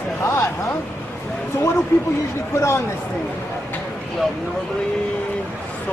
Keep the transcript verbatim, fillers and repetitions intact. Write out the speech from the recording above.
Hot, huh? So what do people usually put on this thing? Well, normally.